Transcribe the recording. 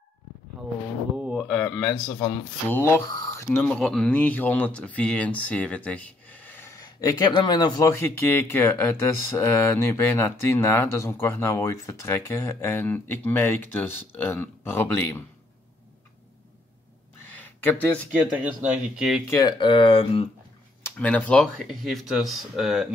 Hallo mensen van vlog nummer 974. Ik heb naar mijn vlog gekeken. Het is nu bijna 10 na, dus om kwart na wou ik vertrekken. En ik merk dus een probleem. Ik heb deze keer er eens naar gekeken. Mijn vlog heeft dus